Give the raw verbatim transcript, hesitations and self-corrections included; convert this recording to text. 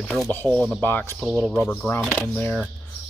I drilled a hole in the box, put a little rubber grommet in there.